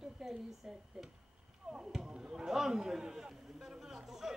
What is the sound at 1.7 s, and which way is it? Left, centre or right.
Speech, centre.